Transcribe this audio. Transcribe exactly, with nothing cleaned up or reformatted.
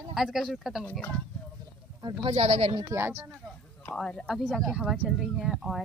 आज का शूट खत्म हो गया और बहुत ज़्यादा गर्मी थी आज, और अभी जाके हवा चल रही है। और।